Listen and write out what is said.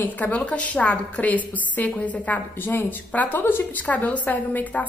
Cabelo cacheado, crespo, seco, ressecado. Gente, pra todo tipo de cabelo serve o make da